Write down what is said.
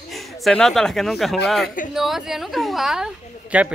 Se nota las que nunca han jugado. No, si yo nunca he jugado. ¿Qué?